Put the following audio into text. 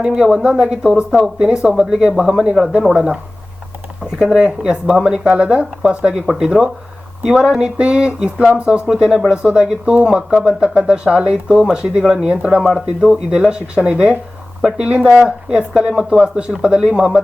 ನಿಮಗೆ ಒಂದೊಂದಾಗಿ ತೋರಿಸ್ತಾ ಹೋಗ್ತೀನಿ. ಸೊ ಮೊದಲಿಗೆ ಬಹಮನಿಗಳದ್ದೇ ನೋಡೋಣ, ಯಾಕಂದರೆ ಬಹಮನಿ ಕಾಲದ ಫಸ್ಟ್ ಆಗಿ ಕೊಟ್ಟಿದ್ರು. ಇವರ ನೀತಿ ಇಸ್ಲಾಂ ಸಂಸ್ಕೃತಿಯನ್ನು ಬೆಳೆಸೋದಾಗಿತ್ತು. ಮಕ್ಕ ಬಂತಕ್ಕಂಥ ಶಾಲೆ ಇತ್ತು, ಮಸೀದಿಗಳ ನಿಯಂತ್ರಣ ಮಾಡ್ತಿದ್ದು, ಇದೆಲ್ಲ ಶಿಕ್ಷಣ ಇದೆ. ಬಟ್ ಇಲ್ಲಿಂದ ಕಲೆ ಮತ್ತು ವಾಸ್ತುಶಿಲ್ಪದಲ್ಲಿ ಮೊಹಮ್ಮದ್.